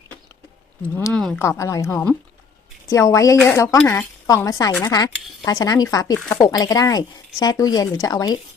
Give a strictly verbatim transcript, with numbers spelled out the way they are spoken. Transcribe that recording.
อืมกรอบอร่อยหอม เจียวไว้เยอะๆแล้วก็หากล่องมาใส่นะคะ ภาชนะมีฝาปิดกระปุกอะไรก็ได้ แช่ตู้เย็นหรือจะเอาไว้